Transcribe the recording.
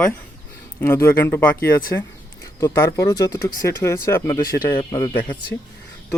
হয়, 2-1 ঘন্টা বাকি আছে। তো তারপরেও যতটুকু সেট হয়েছে আপনাদের সেটাই আপনাদের দেখাচ্ছি। তো।